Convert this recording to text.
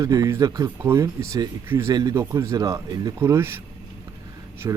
Diyor %40 koyun ise 259 lira 50 kuruş. Şöyle.